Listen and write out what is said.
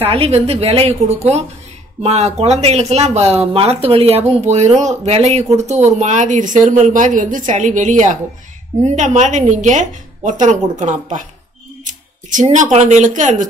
சளி வந்து விலையை கொடுக்கும். குழந்தைகளுக்கெல்லாம் மலத்து வழியாகவும் போயிடும். விலையை கொடுத்து ஒரு மாதிரி செருமல் மாதிரி வந்து சளி வெளியாகும். இந்த மாதிரி நீங்கள் ஒத்தனம் கொடுக்கணும். அப்பா சின்ன குழந்தைகளுக்கு அந்த.